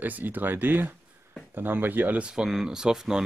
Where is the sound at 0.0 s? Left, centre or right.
Right.